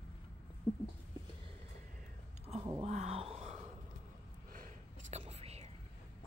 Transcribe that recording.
Oh, wow. Let's come over here.